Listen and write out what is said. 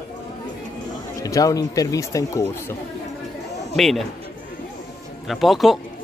C'è già un'intervista in corso. Bene, tra poco.